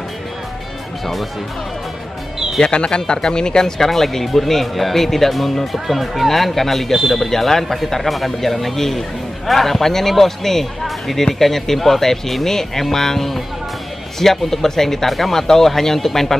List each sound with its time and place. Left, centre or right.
2.6 s speech: left
3.9 s speech: centre